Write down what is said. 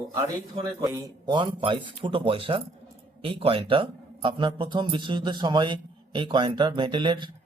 আর এই ধরনের এই 1 পাইস ফুটো পয়সা, এই কয়েনটা আপনার প্রথম বিশ্বযুদ্ধের সময় এই কয়েনটার মেটেলের।